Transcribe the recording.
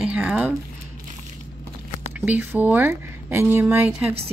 I have before, and you might have